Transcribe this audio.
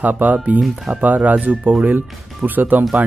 Thapa, Bhim Thapa, Raju Paudel, Purushottam.